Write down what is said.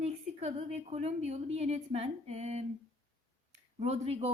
Meksikalı ve Kolombiyalı bir yönetmen. Rodrigo.